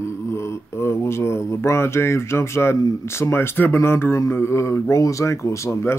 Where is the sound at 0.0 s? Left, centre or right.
Left.